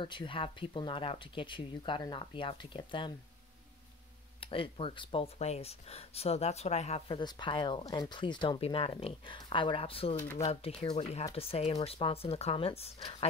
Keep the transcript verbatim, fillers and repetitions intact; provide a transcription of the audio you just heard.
To have people not out to get you, you gotta not be out to get them. It works both ways. So that's what I have for this pile, and please don't be mad at me. I would absolutely love to hear what you have to say in response in the comments. I